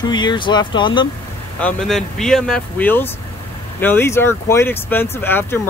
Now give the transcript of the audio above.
2 years left on them. And then BMF wheels. Now these are quite expensive aftermarket.